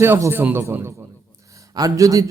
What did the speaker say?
সে অপছন্দ করে। আর যদি